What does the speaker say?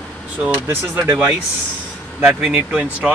So this is the device that we need to install.